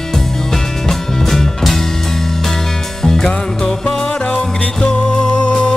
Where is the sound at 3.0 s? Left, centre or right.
Centre.